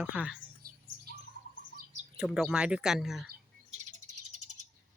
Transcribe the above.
ค่ะ ชมดอกไม้ด้วยกันค่ะ